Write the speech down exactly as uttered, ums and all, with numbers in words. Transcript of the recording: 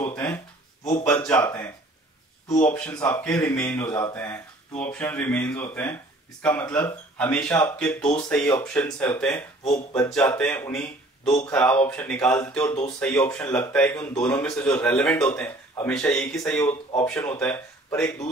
होते हैं वो बच जाते हैं, टू ऑप्शंस आपके रिमेन हो जाते हैं, to option remains होते हैं। इसका मतलब हमेशा आपके दो सही ऑप्शंस होते हैं वो बच जाते हैं, उन्हीं दो खराब ऑप्शन निकाल देते हैं और दो सही ऑप्शन लगता है कि उन दोनों में से जो रेलेवेंट होते हैं, हमेशा एक ही सही ऑप्शन होता है, पर एक दूसरे।